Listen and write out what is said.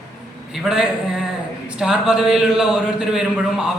ഇവിടെ സ്റ്റാർ പദവിയിലുള്ള ഓരോരുത്തർ വരുമ്പോഴും.